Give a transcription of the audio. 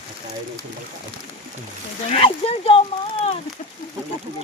Tayo ng isang bangka. Ay, Jomar!